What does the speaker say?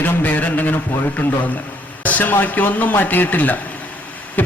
പേരെന്തെങ്കിലും പോയിട്ടുണ്ടോ എന്ന്. വശമാക്കി ഒന്നും മാറ്റിയിട്ടില്ല.